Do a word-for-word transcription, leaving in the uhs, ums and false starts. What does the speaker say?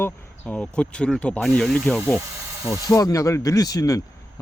어, 고추를 더 많이 열리게 하고 어, 수확량을 늘릴 수 있는.